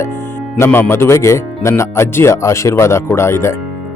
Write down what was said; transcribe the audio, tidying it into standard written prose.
ನಮ್ಮ ಮದುವೆಗೆ ನನ್ನ ಅಜ್ಜಿಯ ಆಶೀರ್ವಾದ ಕೂಡ ಇದೆ.